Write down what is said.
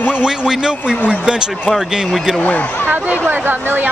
We knew if we eventually play our game, we'd get a win. How big was Millie?